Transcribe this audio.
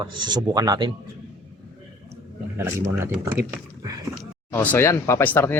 Susubukan natin. Yan, lalagyan muna natin takip. Oh, so yan, papa-start.